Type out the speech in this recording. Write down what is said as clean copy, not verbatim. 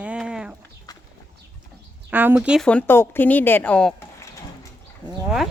แล้ว เอาเมื่อกี้ฝนตกที่นี่แดดออก โอ้ย